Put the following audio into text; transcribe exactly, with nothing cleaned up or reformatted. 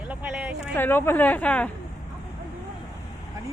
ลงไปเลยใช่ไหม ใส่ลงไปเลยค่ะ